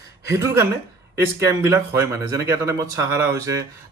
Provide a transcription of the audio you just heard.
সেইটোৰ কাৰণে এই স্কেমবিলাক হয়। মানে যেনেকৈ এটা টাইমত চাহাৰা হৈছে।